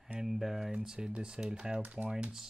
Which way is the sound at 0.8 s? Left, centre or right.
Centre.